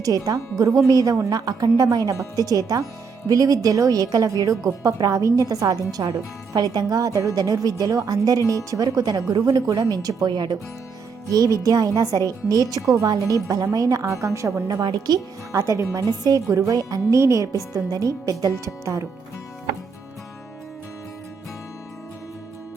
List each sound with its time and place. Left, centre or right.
0.0 s a woman's voice: right
10.2 s speech: right
11.3 s a woman's voice: right
14.7 s a woman's voice: right
15.5 s speech: right
16.2 s speech: right